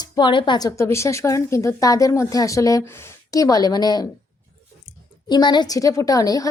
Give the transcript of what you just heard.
পড়ে, পাঁচ ওয়াক্ত বিশ্বাস করেন, কিন্তু তাদের মধ্যে আসলে কি বলে মানে ইমানের ছিটে ফোটাও নেই।